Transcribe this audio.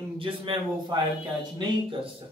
जिसमें वो fire catch नहीं कर सकते।